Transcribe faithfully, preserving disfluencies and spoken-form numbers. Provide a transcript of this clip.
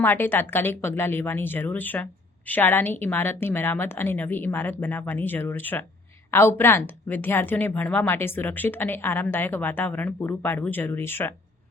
માટે તાત્કાલિક પગલાં લેવાની જરૂર છે. શાળાની ઇમારતની મરામત અને નવી ઇમારત બનાવવાની જરૂર છે. આ ઉપરાંત વિદ્યાર્થીઓને ભણવા માટે સુરક્ષિત અને આરામદાયક વાતાવરણ પૂરું પાડવું જરૂરી છે.